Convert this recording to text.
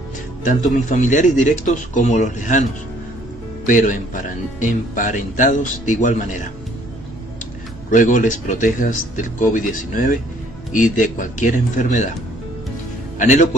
Tanto mis familiares directos como los lejanos, pero emparentados de igual manera. Ruego les protejas del COVID-19 y de cualquier enfermedad. Anhelo.